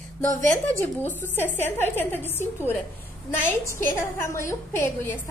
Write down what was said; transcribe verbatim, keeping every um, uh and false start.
noventa de busto, sessenta a oitenta de cintura. Na etiqueta tá tamanho P, gurias, tá?